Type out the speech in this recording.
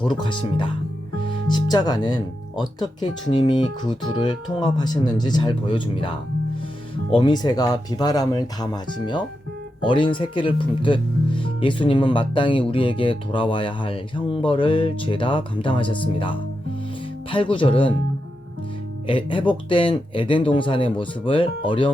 거룩하십니다. 십자가는 어떻게 주님이 그 둘을 통합하셨는지 잘 보여줍니다. 어미새가 비바람을 다 맞으며 어린 새끼를 품듯 예수님은 마땅히 우리에게 돌아와야 할 형벌을 죄다 감당하셨습니다. 8, 9절은 회복된 에덴 동산의 모습을 어려운